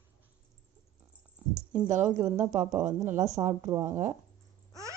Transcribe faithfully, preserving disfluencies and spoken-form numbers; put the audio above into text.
இந்த அளவுக்கு இருந்தால் பாப்பா வந்து நல்லா சாப்பிட்ருவாங்க.